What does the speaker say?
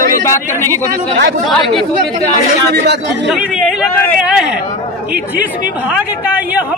बात करने की कोशिश करें। यही लेकर के आए हैं कि जिस विभाग का ये हम।